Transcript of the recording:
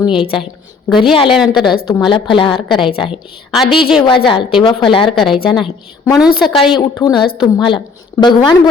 यायचं आहे. घरी आल्यानंतरच तुम्हाला फलाहार करायचा आहे. आधी जेव्हा जाल तेव्हा फलाहार करायचा नाही. म्हणून सकाळी उठूनच तुम्हाला भगवान.